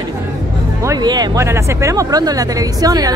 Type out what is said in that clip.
Muy bien, bueno, las esperamos pronto en la televisión.